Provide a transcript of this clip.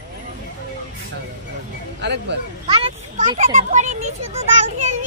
আরেকবার। কথাটা পড়িনি, শুধু ডাল।